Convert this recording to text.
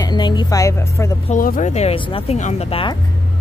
$95 for the pullover. There is nothing on the back.